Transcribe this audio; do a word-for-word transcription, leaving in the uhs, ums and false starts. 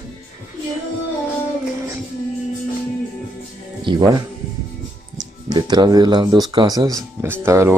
Igual, detrás de las dos casas está el